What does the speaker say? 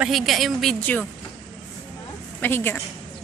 Pahiga yung video. Pahiga.